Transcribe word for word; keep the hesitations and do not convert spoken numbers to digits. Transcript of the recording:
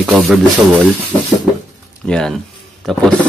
Cover doon sa wall. Yan. Tapos,